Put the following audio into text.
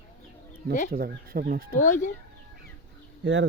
নষ্ট জায়গা, সব নষ্ট। ওই যে। আর।